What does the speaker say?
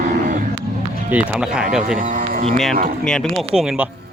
เดี๋ยวถามราคาให้เด้อสินี่นี่แมนทุกแมนเป็นงัวโค้งกันบ่